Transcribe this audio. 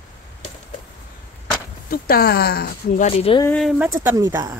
뚝딱 분갈이를 마쳤답니다.